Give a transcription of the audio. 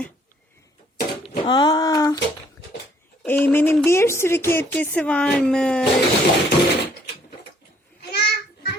Aa, Eymen'in bir sürü kepçesi varmış.